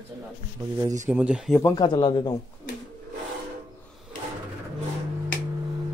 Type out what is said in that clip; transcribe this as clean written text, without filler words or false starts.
बाकी गाइस इसके मुझे ये पंखा चला देता हूँ।